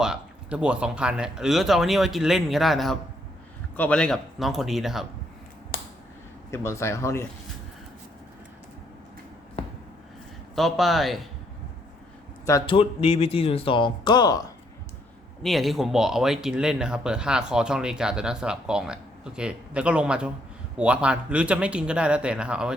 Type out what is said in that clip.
จะบวก2,000นะหรือจะเอาไว้นี่ไว้กินเล่นก็ได้นะครับ ก็ไปเล่นกับน้องคนนี้นะครับ ที่บนไซของเขาเนี่ย ต่อไป จัดชุด DBT 02ก็ เนี่ยที่ผมบอกเอาไว้กินเล่นนะครับ เปิด5คอช่องเลกาจากนั้นสลับกองแหละโอเคแต่ก็ลงมาช่องหัวพันหรือจะไม่กินก็ได้แล้วแต่นะครับเอาไว้